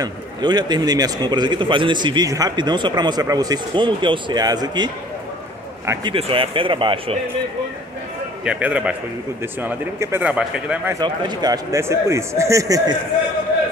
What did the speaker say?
Eu já terminei minhas compras aqui, tô fazendo esse vídeo rapidão só pra mostrar pra vocês como que é o Ceasa aqui. Aqui, pessoal, é a pedra baixa, ó. Aqui é a pedra baixa. Pode descer uma ladeirinha porque é pedra baixa, que a de lá é mais alta que a de cá, acho que deve ser por isso.